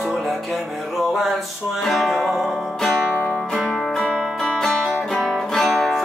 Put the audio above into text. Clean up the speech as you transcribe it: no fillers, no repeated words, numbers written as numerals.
Tú la que me roba el sueño.